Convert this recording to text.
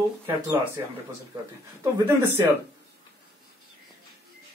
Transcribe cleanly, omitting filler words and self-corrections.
Capital R से हम represent करते हैं। तो with in the cell.